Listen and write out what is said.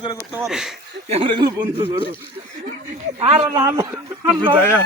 করে করতে পারো? ক্যামেরাগুলো বন্ধ করো। আর না।